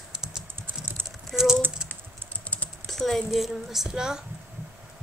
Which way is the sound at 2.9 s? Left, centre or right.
Centre.